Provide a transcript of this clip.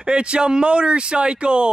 It's a motorcycle!